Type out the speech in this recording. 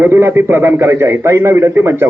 वधूला ती प्रदान करायची आहे. ताईंना विनंती मंचावर.